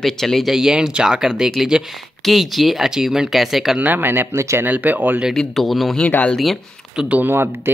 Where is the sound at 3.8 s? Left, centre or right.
Right.